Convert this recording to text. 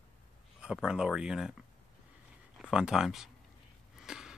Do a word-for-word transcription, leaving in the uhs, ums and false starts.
Upper and lower unit. Fun times.